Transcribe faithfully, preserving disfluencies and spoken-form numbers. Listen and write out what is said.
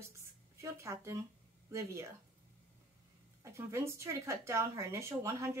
Field Captain, Livia. I convinced her to cut down her initial one hundred.